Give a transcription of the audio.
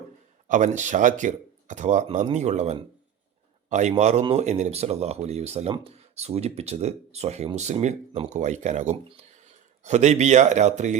അവൻ ഷാക്കിർ അഥവാ നന്ദിയുള്ളവൻ ആയി മാറുന്നു എന്ന് നബി സല്ലല്ലാഹു അലൈഹി വസല്ലം സൂചിപ്പിച്ചത് സ്വഹീഹ് മുസ്ലിമിൽ നമുക്ക് വായിക്കാനാകും. ഹുദൈബിയ രാത്രിയിൽ.